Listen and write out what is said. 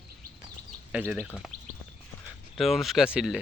এই যে দেখুন, এটা অনুষ্কা সিডলেস।